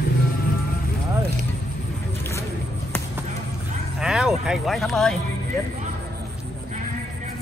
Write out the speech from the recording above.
Áo hay quá Thắm ơi.